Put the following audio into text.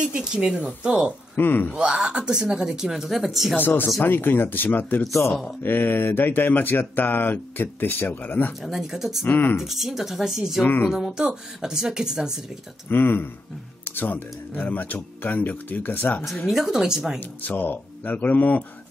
いて決めるのと、わーっとした中で決めるのとやっぱり違う。そうそう、パニックになってしまってると、大体間違った決定しちゃうからな。何かとつながってきちんと正しい情報のもと、私は決断するべきだと。うん。そうなんだよね。だからまあ直感力というかさ。それ磨くのが一番よ。そう。だからこれも、